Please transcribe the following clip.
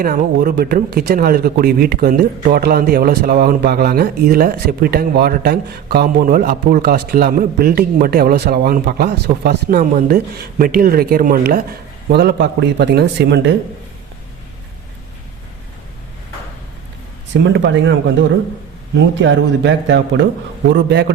நாம் ஒரு bedroom kitchen hall இருக்கக்கூடிய வீட்டுக்கு வந்து டோட்டலாக வந்து எவ்வளோ செலவாகும்னு பார்க்கலாங்க. இதில் septic tank, water tank, compound wall, approval cost இல்லாமல் பில்டிங் மட்டும் எவ்வளோ செலவாகும்னு பார்க்கலாம். ஸோ ஃபஸ்ட் நாம் வந்து மெட்டீரியல் ரெக்யர்மெண்ட்டில் முதல்ல பார்க்கக்கூடியது பார்த்திங்கன்னா சிமெண்ட்டு. சிமெண்ட்டு பார்த்திங்கன்னா நமக்கு வந்து ஒரு 160 பேக் தேவைப்படும். ஒரு பேக்கோட